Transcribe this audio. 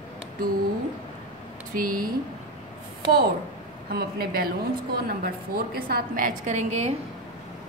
2, 3, 4। हम अपने बैलून्स को नंबर 4 के साथ मैच करेंगे।